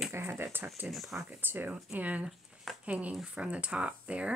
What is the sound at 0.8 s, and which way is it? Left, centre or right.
Speech, centre.